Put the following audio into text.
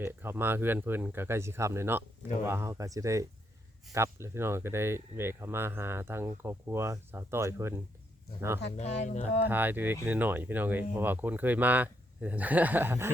เข้ามาเฮือนเพิ่นก็ใกล้สิค่ำเลยเนาะ เพราะว่าเฮาก็สิได้กลับแล้วพี่น้อง ก็ได้แวะเข้ามาหาทางครอบครัวสาวต้อยเพิ่นเนาะ ทักทายเบิ่งก่อน ทักทายเล็กๆน้อยๆ พี่น้องเอ้ย แม่น เพราะว่าคนเคยมา